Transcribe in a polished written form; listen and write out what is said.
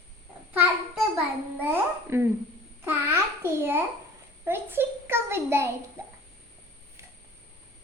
പണ്ട് വന്ന് കാട്ടില് ഒരു ചിക്കൻ ഉണ്ടായിരുന്നു.